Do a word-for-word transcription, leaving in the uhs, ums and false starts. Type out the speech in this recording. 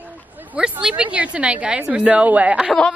We're sleeping here tonight, guys. We're sleeping No way. I want